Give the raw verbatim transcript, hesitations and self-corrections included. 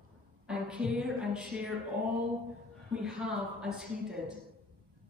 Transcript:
And care and share all we have as he did.